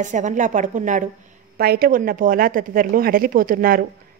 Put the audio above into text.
శవంలా పడుకున్నాడు. బయట ఉన్న బోలా తదితరులు హడలిపోతున్నారు.